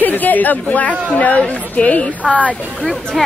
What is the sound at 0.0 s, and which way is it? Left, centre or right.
A woman's voice, left.